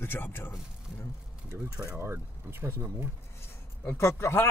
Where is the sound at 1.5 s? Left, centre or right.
Right.